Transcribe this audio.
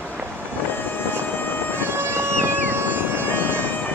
(no speech)